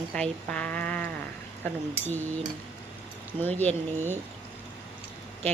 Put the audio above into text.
ไตปลา ขนมจีน มื้อเย็นนี้